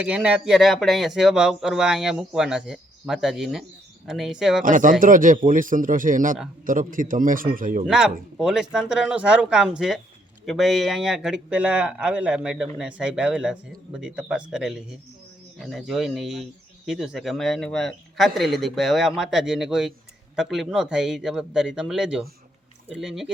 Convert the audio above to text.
કે એને અત્યારે આપણે અહીંયા સેવાભાવ કરવા અહીંયા મૂકવાના છે માતાજીને, અને એ સેવા કરશે. અને તંત્ર જે પોલીસ તંત્ર છે એના તરફથી તમે શું સહયોગ ના, ઈચ્છો છો? પોલીસ તંત્રનું સારું કામ છે કે ભાઈ અહીંયા ઘડીક પહેલાં આવેલા મેડમ ને સાહેબ આવેલા છે, બધી તપાસ કરેલી છે, એને જોઈને એ કીધું છે કે અમે એની ખાતરી લીધી કે ભાઈ હવે આ માતાજીને કોઈ તકલીફ ન થાય એ જવાબદારી તમે લેજો, એટલે એને.